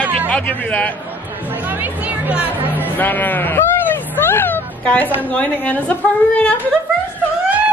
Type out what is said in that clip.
I'll give you that. Let me see your glasses. No, no, no, no. Carly, stop! Guys, I'm going to Anna's apartment right now for the first time.